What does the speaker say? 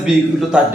B equal to 30।